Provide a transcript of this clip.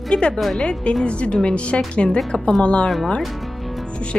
Bir de böyle denizci dümeni şeklinde kapamalar var. Şu